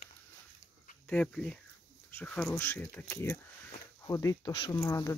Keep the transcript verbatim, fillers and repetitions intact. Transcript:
Теплі, дуже хороші такі. Ходить то, що надо.